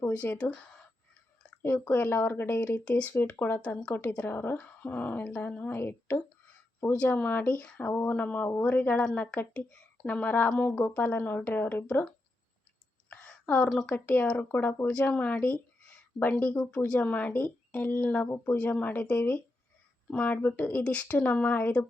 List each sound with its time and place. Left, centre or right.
0.1 s a woman's voice: left
1.6 s a woman's voice: left
5.7 s speech: left
6.9 s a woman's voice: centre
8.4 s a woman's voice: left
13.8 s a woman's voice: left
20.8 s a woman's voice: centre